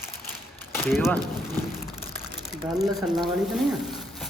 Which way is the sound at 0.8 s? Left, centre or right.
Centre.